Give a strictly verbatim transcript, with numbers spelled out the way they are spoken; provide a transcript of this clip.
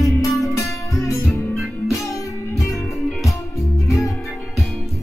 (no speech)